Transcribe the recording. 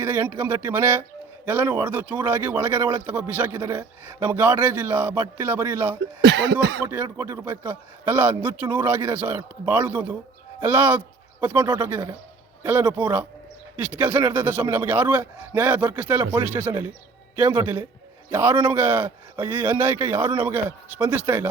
ಇದೆ. 8 ಕಂಬದಟ್ಟಿ ಮನೆ ಎಲ್ಲನೂ ಒಡೆದು ಚೂರಾಗಿ ಒಳಗೆರೆ ಒಳಗೆ ತಗೋ ಬಿಸಾಕಿದ್ದಾರೆ. ನಮ್ಗೆ ಗಾಡ್ರೇಜ್ ಇಲ್ಲ, ಬಟ್ಟಿಲ್ಲ, ಬರೀ ಇಲ್ಲ. 1.5 ಕೋಟಿ 2 ಕೋಟಿ ರೂಪಾಯಿ ಎಲ್ಲ ನುಚ್ಚು ನೂರಾಗಿದೆ ಸರ್. ಬಾಳುದು ಎಲ್ಲ ಹೊತ್ಕೊಂಡು ಹೊರಟೋಗಿದ್ದಾರೆ ಎಲ್ಲನೂ ಪೂರ. ಇಷ್ಟು ಕೆಲಸ ನಡ್ದಿದೆ ಸ್ವಾಮಿ. ನಮಗೆ ಯಾರೂ ನ್ಯಾಯ ದೊರಕಿಸ್ತಾ ಇಲ್ಲ. ಪೊಲೀಸ್ ಸ್ಟೇಷನಲ್ಲಿ, ಕೆಎಂ ದೊಡ್ಡಿಲಿ ಯಾರು ನಮಗೆ ಈ ಅನ್ಯಾಯಕ್ಕೆ ಯಾರೂ ನಮಗೆ ಸ್ಪಂದಿಸ್ತಾ ಇಲ್ಲ.